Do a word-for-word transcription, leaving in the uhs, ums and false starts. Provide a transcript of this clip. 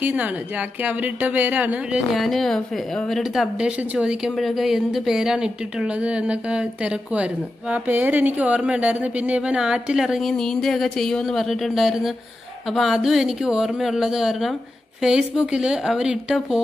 എന്നാണ് ജാക്കി അവരിട്ട പേരാണ്. ഞാൻ അവരുടെ അടുത്ത് അപ്ഡേഷൻ ചോദിക്കുമ്പോഴൊക്കെ എന്ത് പേരാണ് ഇട്ടിട്ടുള്ളത് എന്നൊക്കെ തിരക്കുമായിരുന്നു. അപ്പോൾ ആ പേരെനിക്ക് ഓർമ്മയുണ്ടായിരുന്നു. പിന്നെ ഇവൻ ആറ്റിലിറങ്ങി നീന്തുകയൊക്കെ ചെയ്യുമെന്ന് പറഞ്ഞിട്ടുണ്ടായിരുന്നു. അപ്പോൾ അതും എനിക്ക് ഓർമ്മയുള്ളത് കാരണം ഫേസ്ബുക്കിൽ അവരിട്ട പോ.